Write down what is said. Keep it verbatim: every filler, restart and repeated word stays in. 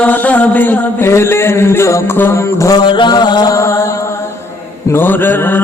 নবী এলেন যখন ধরায়, নূরের।